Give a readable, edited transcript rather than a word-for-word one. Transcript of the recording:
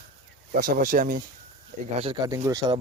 পাশাপাশি আমি এই ঘাসের কাটিংগুলো সারা।